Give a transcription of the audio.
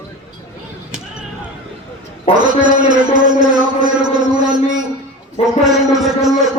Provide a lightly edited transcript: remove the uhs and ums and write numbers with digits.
మొదటి రౌండ్ 250 అడుగుల దూరాన్ని 32 సెకండ్లు.